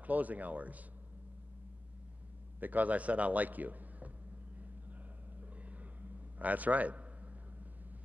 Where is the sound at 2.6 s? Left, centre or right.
Right.